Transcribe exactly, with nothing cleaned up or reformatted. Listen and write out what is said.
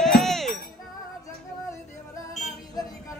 జంగమాది దేవరా నా మీద.